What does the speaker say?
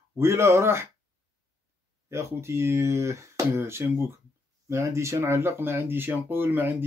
ويلا راح يا خوتي شنو نقولكم، ما عندي شنو نعلق، ما عندي شنو نقول، ما عندي.